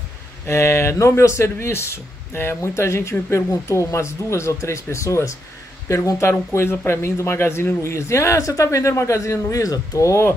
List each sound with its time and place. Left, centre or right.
0.5 s speech: left